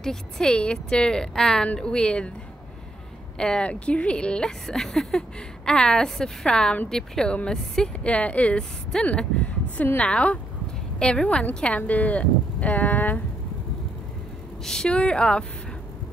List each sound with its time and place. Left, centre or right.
0.0 s speech: centre
3.3 s speech: centre
9.9 s speech: left
14.6 s speech: centre